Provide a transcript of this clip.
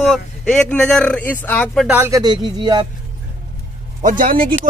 एक नजर इस आग पर डाल के देखीजिए आप और जानने की।